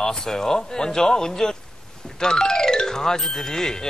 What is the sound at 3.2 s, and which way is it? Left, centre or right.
Speech, centre.